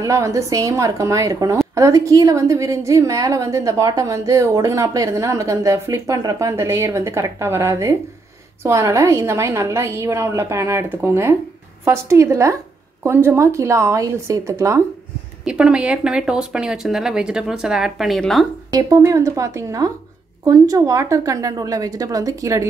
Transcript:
நல்லா வந்து சேமாக இருக்க மாதிரி இருக்கணும். அதாவது கீழே வந்து விரிஞ்சு மேலே வந்து இந்த பாட்டம் வந்து ஒடுங்கினாப்புல இருந்ததுன்னா நம்மளுக்கு அந்த ஃப்ளிப் பண்ணுறப்ப அந்த லேயர் வந்து கரெக்டாக வராது. ஸோ அதனால் இந்த மாதிரி நல்லா ஈவனாக உள்ள பேனாக எடுத்துக்கோங்க. ஃபஸ்ட்டு இதில் கொஞ்சமாக கீழே ஆயில் சேர்த்துக்கலாம். இப்போ நம்ம ஏற்கனவே டோஸ்ட் பண்ணி வச்சுருந்தால வெஜிடபிள்ஸ் அதை ஆட் பண்ணிடலாம். எப்போவுமே வந்து பார்த்திங்கன்னா கொஞ்சம் வாட்டர் கண்டென்ட் உள்ள வெஜிடபிள் வந்து கீழே.